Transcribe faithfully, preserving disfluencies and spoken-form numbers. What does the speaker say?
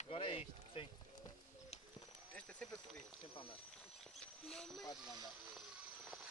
Agora é isto, sim. Este é sempre a subir, sempre a andar. Não pode andar.